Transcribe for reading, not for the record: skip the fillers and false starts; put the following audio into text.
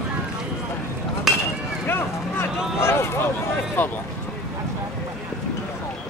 Bubble.